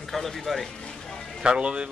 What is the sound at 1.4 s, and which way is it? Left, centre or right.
Speech, right.